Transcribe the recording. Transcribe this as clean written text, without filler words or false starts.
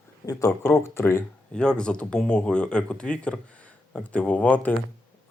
І так, крок 3. Як за допомогою EcoTweaker активувати